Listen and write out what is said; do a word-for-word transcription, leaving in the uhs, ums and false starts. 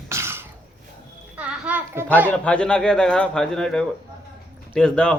আহা। ফারজানা, ফারজানাকে দেখা, ফারজানা টেস্ট দাও।